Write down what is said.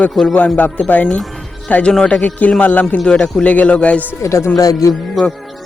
খুলবো আমি ভাবতে পারিনি, তাই জন্য ওটাকে কিল মারলাম, কিন্তু এটা খুলে গেল গাইস। এটা তোমরা গিফট।